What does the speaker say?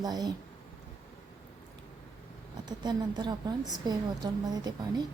आहे. आता त्यानंतर आपण स्प्रे बॉटलमध्ये ते पाणी.